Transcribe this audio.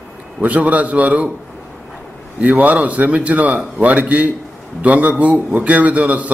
వృషభ రాశి వారు ఈ వారం శ్రమించిన వాడికి దొంగకు ఒకే విధమైన.